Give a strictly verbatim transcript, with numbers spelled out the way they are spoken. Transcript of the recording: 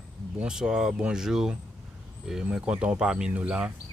Bonswa, bonjou. Mwen kontan pami nou la.